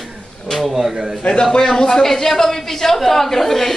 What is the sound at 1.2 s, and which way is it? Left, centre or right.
Speech, left.